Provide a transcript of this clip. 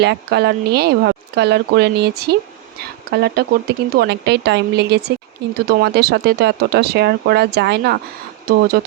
Black colour নিয়ে এভাবে colour করে নিয়েছি। কালারটা করতে কিন্তু অনেকটাই টাইম লেগেছে, কিন্তু তোমাদের সাথে তো এতটা শেয়ার করা যায় না। তো।